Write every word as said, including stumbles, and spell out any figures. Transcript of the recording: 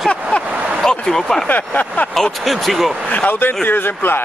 Ottimo pane, autentico. Autentico esemplare.